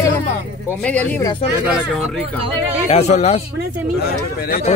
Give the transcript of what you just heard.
Con media libra solo. Esta es la que son ricas. Esas son las. Una semilla.